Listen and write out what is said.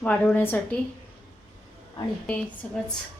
वाढवण्यासाठी. आणि हे सगळंच.